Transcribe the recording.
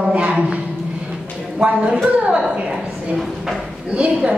Cuando yo daba clase, y esto es